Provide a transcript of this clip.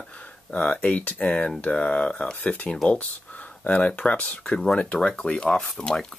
8 and 15 volts. And I perhaps could run it directly off the mic.